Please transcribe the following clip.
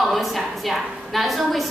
我们想一下，男生会。